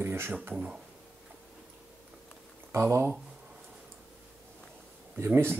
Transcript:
Griješio puno. Pavao je mislio.